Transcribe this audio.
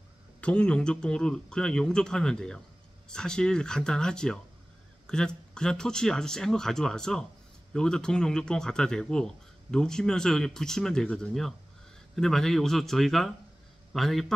동용접봉으로 그냥 용접하면 돼요. 사실 간단하지요. 그냥 토치 아주 센 거 가져와서 여기다 동용접봉 갖다 대고 녹이면서 여기 붙이면 되거든요. 근데 만약에 여기서 저희가 만약에